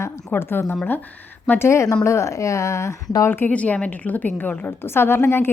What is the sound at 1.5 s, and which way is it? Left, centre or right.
A woman's voice, left.